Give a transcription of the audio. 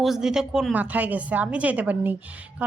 দিতে কোন মাথায় গেছে, আমি যেতে পারিনি।